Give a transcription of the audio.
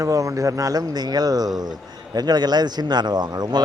அனுபவம் என்று சொன்னாலும் நீங்கள் எங்களுக்கெல்லாம் இது சின்ன அனுபவங்கள்.